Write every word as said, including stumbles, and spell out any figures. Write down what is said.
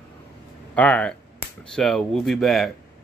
All right, so we'll be back.